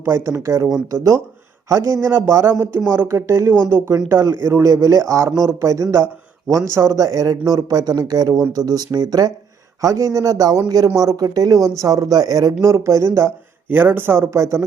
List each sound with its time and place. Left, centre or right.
0.0 s a man's voice: right
2.0 s a man's voice: right
9.8 s a man's voice: right
12.6 s a man's voice: right
13.7 s speech: right